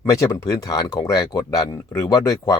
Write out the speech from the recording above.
ไม่ใช่บนพื้นฐานของแรงกดดัน หรือว่าด้วยความ